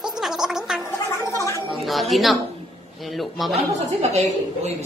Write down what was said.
Mga tinak. Mama Ano sa sila kay?